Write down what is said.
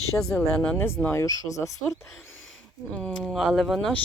Ще зелена. Не знаю, що за сорт, але вона.